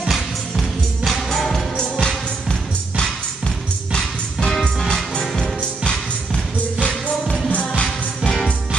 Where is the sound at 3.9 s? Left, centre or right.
Centre.